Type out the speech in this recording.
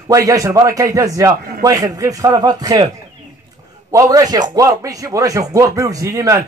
Wa ig-ac lbaraka i tazza, wa ixlef ɣif-c xalafat lxir. Wa ur ac-ixeggu Ṛebbi ccib, ur ac-ixeggu Ṛebbi ul zi liman.